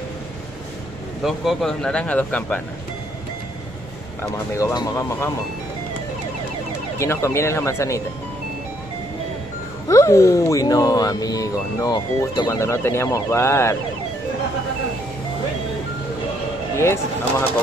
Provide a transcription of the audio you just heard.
Dos cocos, dos naranjas, dos campanas. Vamos, amigos, vamos, vamos, vamos. Aquí nos conviene la manzanita. Uy, no, amigos, no, justo cuando no teníamos bar. 10, vamos a